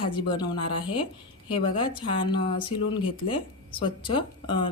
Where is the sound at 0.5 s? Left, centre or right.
Left.